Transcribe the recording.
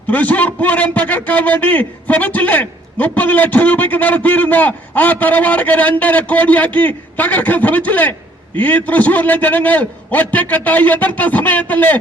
തൃശൂർ പൂരം തകർക്കാൻ വേണ്ടി ശ്രമിച്ചില്ലേ? 30 ലക്ഷം രൂപയ്ക്ക് നടത്തിയിരുന്ന ആ തറവാടക 2.5 കോടിയാക്കി തകർക്കാൻ ശ്രമിച്ചില്ലേ? ഈ തൃശൂരിലെ ജനങ്ങൾ ഒറ്റക്കെട്ടായി എതിർത്ത സമയത്തല്ലേ?